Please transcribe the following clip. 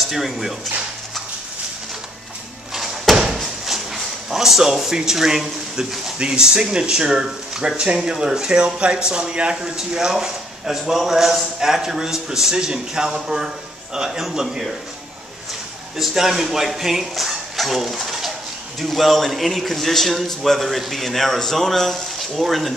Steering wheel. Also featuring the signature rectangular tailpipes on the Acura TL, as well as Acura's precision caliper emblem here. This diamond white paint will do well in any conditions, whether it be in Arizona or in the